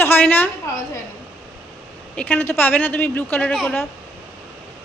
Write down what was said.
হয় না। পাওয়া যায় না। এখানে তো পাবে না তুমি ব্লু কালারের গোলাপ।